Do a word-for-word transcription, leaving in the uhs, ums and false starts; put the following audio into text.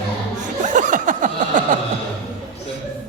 Ah,